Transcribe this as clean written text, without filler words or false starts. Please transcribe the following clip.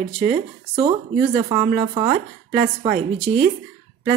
So use the formula for plus 5, which is plus.